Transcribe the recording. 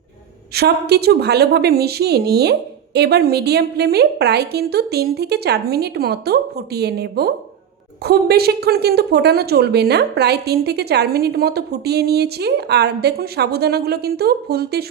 সব কিছু ভালোভাবে মিশিয়ে নিয়ে এবার মিডিয়াম ফ্লেমে প্রায় কিন্তু 3 থেকে 4 মিনিট মতো ফুটিয়ে নেব। খুব বেশিক্ষণ কিন্তু ফোটানো চলবে না, প্রায় 3 থেকে 4 মিনিট মতো ফুটিয়ে নিয়েছি। আর দেখুন সাবুদানাগুলো কিন্তু ফুলতে